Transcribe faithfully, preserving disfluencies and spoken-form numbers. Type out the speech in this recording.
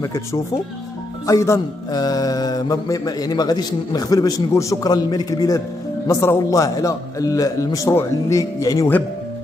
كتشوفوا. أيضا آه ما يعني ما غاديش نغفل باش نقول شكرا للملك البلاد نصره الله على المشروع اللي يعني وهب.